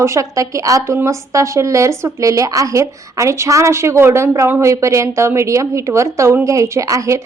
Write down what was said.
पाहू शकता की आतून मस्त असे लेअर सुटलेले आहेत आणि छान असे गोल्डन ब्राऊन होईपर्यंत मीडियम हीटवर तळून घ्यायचे आहेत.